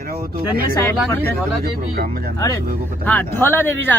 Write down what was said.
धन्य साइड पड़ता है। अरे हाँ, धौला देवी जा।